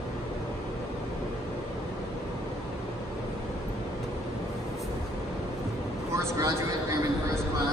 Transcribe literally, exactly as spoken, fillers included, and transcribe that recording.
Course graduate, Airman First Class.